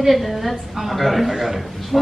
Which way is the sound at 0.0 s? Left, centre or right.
Centre.